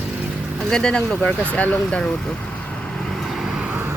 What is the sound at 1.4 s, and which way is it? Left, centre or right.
Speech, left.